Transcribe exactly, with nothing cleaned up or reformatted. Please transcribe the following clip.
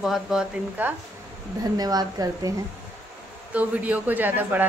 बहुत बहुत इनका धन्यवाद करते हैं। तो वीडियो को ज़्यादा बड़ा।